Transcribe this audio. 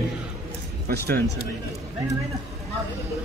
First answer.